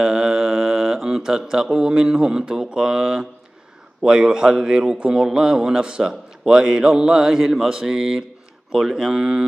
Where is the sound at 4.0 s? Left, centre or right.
Centre.